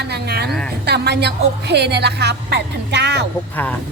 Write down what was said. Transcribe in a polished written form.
อย่างนั้น แต่มันยังโอเคในราคา 8,900 พกพา